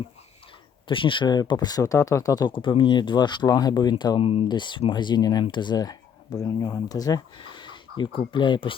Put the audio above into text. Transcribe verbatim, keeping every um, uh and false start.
Точніше, попросив тата. Тато купив мені два шланги, бо він там десь в магазині на М Т З, бо він у нього М Т З. І купляє постійно.